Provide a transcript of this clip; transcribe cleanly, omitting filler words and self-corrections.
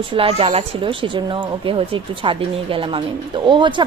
জ্বালা ছিল, সেজন্য ওকে হচ্ছে একটু ছাদে নিয়ে গেলাম আমি। তো ও হচ্ছে।